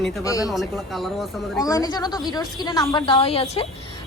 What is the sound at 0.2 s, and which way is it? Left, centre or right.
Speech, centre.